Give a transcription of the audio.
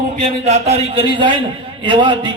રૂપિયાની દાતારી કરી જાય ને એવા.